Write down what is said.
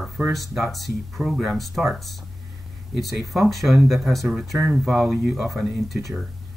First .c program starts. It's a function that has a return value of an integer.